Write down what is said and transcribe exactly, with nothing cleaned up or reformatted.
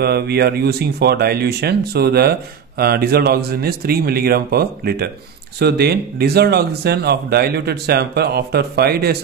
We are using for dilution. So the uh, dissolved oxygen is three milligram per liter. So then dissolved oxygen of diluted sample after five days.